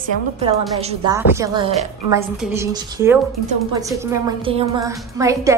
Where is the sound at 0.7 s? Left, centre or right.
Right.